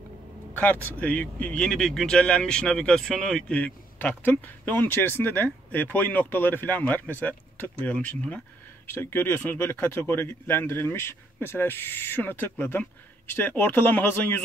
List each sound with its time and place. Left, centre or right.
0.6 s speech: left
1.6 s speech: centre
3.5 s speech: left
8.9 s speech: left